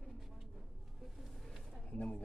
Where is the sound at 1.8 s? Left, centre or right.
Left.